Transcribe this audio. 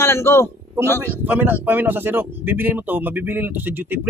Pangalan ko. Kung paminaw sa siro, bibili mo to, mabibili mo to sa duty free.